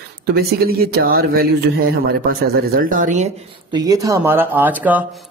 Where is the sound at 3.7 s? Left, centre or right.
Centre.